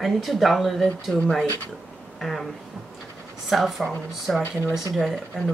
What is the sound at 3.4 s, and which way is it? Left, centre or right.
Speech, centre.